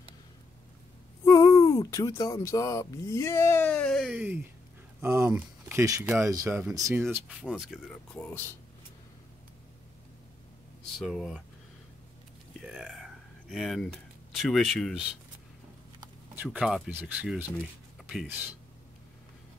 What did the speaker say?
Woohoo! Two thumbs up. Yay! In case you guys haven't seen this before, let's get it up close. So, yeah. And two issues, two copies, excuse me, a piece.